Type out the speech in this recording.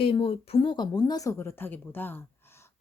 뭐 부모가 못나서 그렇다기보다.